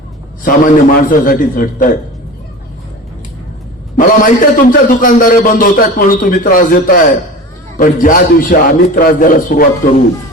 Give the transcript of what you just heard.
सामान्य माणसासाठी झटतायत. मला माहिती आहे तुमच्या दुकानदारे बंद होत आहेत म्हणून तुम्ही त्रास देताय, पण ज्या दिवशी आम्ही त्रास द्यायला सुरुवात करू.